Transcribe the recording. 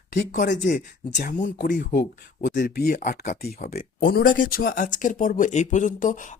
ঠিক করে যে যেমন করেই হোক ওদের বিয়ে আটকাতেই হবে। অনুরাগের ছোঁয়া আজকের পর্ব এই পর্যন্ত।